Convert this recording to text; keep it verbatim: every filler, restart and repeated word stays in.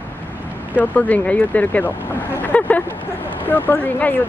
京都人が言うてるけど。京都人が言う。